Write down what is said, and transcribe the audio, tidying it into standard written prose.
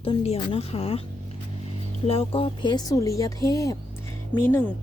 ต้นเดียวนะคะ แล้วก็เพชรสุริยเทพ มีหนึ่ง